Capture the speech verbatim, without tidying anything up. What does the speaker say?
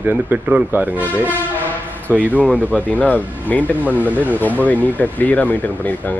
இது வந்து பெட்ரோல் காருங்க இது. ஸோ இதுவும் வந்து பார்த்தீங்கன்னா மெயின்டைன் பண்ணது ரொம்பவே நீட்டாக க்ளியராக மெயின்டைன் பண்ணியிருக்காங்க.